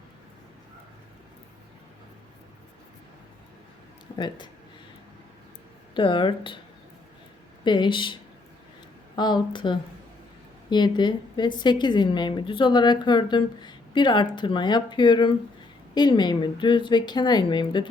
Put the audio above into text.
Evet. 4, 5, 6, 7 ve 8 ilmeğimi düz olarak ördüm. Bir arttırma yapıyorum. İlmeğimi düz ve kenar ilmeğimi de